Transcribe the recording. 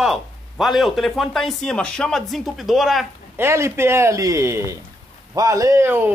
Valeu, o telefone tá em cima. Chama a desentupidora LPL. Valeu!